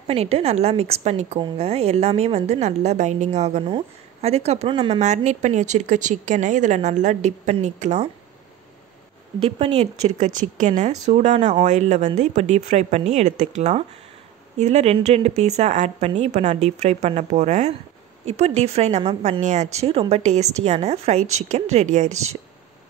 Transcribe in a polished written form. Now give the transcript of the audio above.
பண்ணிவிட்டு நல்லா மிக்ஸ் பண்ணிக்கோங்க. எல்லாமே வந்து நல்லா பைண்டிங் ஆகணும். அதுக்கப்புறம் நம்ம மேரினேட் பண்ணி வச்சுருக்க சிக்கனை இதில் நல்லா டிப் பண்ணிக்கலாம். டிப் பண்ணி வச்சுருக்க சிக்கனை சூடான ஆயிலில் வந்து இப்போ டீப் ஃப்ரை பண்ணி எடுத்துக்கலாம். இதில் ரெண்டு ரெண்டு பீஸாக ஆட் பண்ணி இப்போ நான் டீப் ஃப்ரை பண்ண போகிறேன். இப்போ டீப் ஃப்ரை நம்ம பண்ணியாச்சு. ரொம்ப டேஸ்டியான fried chicken ready ஆயிடுச்சு.